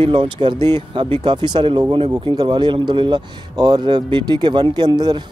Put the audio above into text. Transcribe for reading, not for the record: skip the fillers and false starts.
Launch कर दी। अभी काफ़ी सारे लोगों ने बुकिंग करवा ली अल्हम्दुलिल्लाह। और BTK 1 के अंदर।